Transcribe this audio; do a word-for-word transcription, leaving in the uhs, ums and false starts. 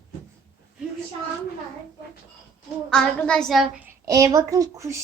Şu an nerede? Arkadaşlar e, bakın kuş.